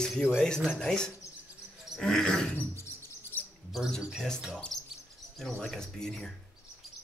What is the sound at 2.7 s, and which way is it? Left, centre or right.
Bird, left.